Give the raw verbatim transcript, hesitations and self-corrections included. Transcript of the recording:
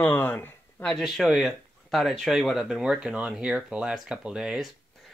On. I just show you, thought I'd show you what I've been working on here for the last couple days.